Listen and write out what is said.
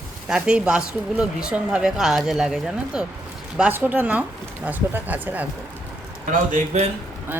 তাতে এই বাস্কগুলো ভীষণভাবে কাজে লাগে, জানো তো। বাস্কটা নাও, বাস্কটা কাছে রাখো। আপনারাও দেখবেন।